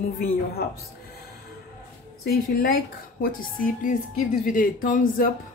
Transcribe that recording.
Movie in your house. So if you like what you see, please give this video a thumbs up.